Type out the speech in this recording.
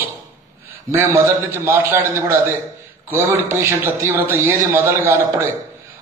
మేము మొదటి నుంచి మాట్లాడింది కూడా అదే. కోవిడ్ పేషెంట్ల తీవ్రత ఏది మొదలు కానప్పుడే.